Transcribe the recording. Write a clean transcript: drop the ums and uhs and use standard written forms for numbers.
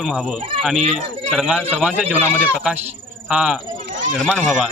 व्हावं आणि सर्वांच्या जीवनामध्ये प्रकाश हा निर्माण व्हावा.